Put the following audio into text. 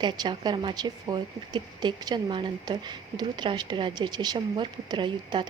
त्याच्या कर्माचे फळ कित्येक जन्मांनंतर धृतराष्ट्र राजाचे 100 पुत्र युद्धात.